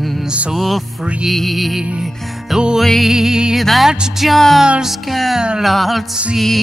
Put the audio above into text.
So free, the way that jars cannot see.